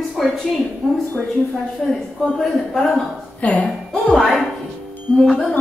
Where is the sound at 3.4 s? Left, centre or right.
Left.